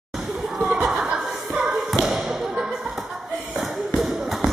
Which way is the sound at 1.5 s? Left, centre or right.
Centre.